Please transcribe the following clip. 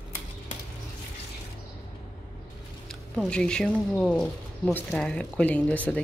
Bom, gente, eu não vou mostrar colhendo essa daqui.